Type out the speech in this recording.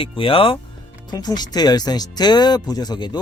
있고요. 통풍 시트, 열선 시트, 보조석에도